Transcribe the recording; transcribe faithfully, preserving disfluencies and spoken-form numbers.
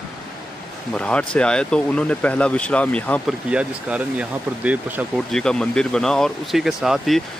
मराठ से आए तो उन्होंने पहला विश्राम यहाँ पर किया, जिस कारण यहाँ पर देव पशाकोट जी का मंदिर बना। और उसी के साथ ही।